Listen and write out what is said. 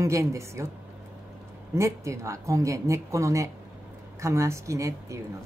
源ですよ。根っていうのは根源、根っこの根、カムアシキ根っていうの。